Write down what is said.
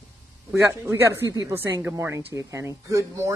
We got a few people saying good morning to you, Kenny. Good morning.